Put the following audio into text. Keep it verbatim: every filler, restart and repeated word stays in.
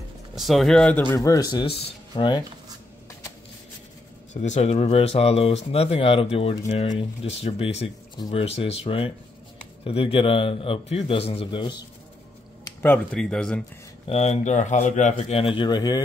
So here are the reverses, right? So these are the reverse holos, nothing out of the ordinary, just your basic reverses, right? So I did get a, a few dozens of those, probably three dozen. And our holographic energy right here.